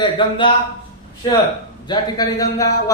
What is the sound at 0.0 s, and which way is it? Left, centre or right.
Speech, centre.